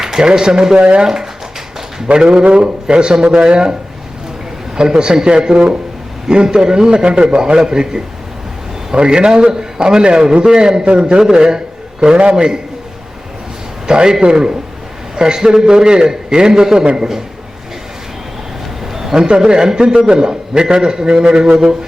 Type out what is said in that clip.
ಕೆಳ ಸಮುದಾಯ, ಬಡವರು, ಕೆಳ ಸಮುದಾಯ, ಅಲ್ಪಸಂಖ್ಯಾತರು, ಇಂಥವರೆಲ್ಲ ಕಂಡ್ರೆ ಬಹಳ ಪ್ರೀತಿ ಅವ್ರಿಗೇನಾದರೂ. ಆಮೇಲೆ ಅವ್ರ ಹೃದಯ ಎಂಥದ್ದು ಹೇಳಿದ್ರೆ ಕರುಣಾಮಯಿ, ತಾಯಿ ಕರುಳು. ಕಷ್ಟದಲ್ಲಿದ್ದವ್ರಿಗೆ ಏನು ಬೇಕೋ ಮಾಡಿಬಿಡು ಅಂತಂದರೆ ಅಂತಿಂಥದ್ದಲ್ಲ, ಬೇಕಾದಷ್ಟು ನೀವು ನೋಡಿರ್ಬೋದು.